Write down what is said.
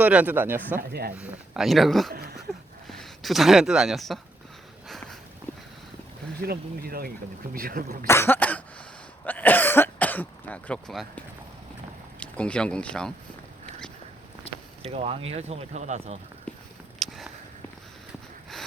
투덜이란 뜻 아니었어? 아니 아니요. 아니라고? 투덜이란 뜻 아니었어? 궁시렁 궁시렁이거든요. 궁시렁 궁시렁. 아, 그렇구만. 궁시렁 궁시렁. 제가 왕의 혈통을 타고나서.